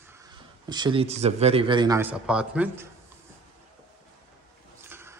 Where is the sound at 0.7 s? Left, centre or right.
Centre.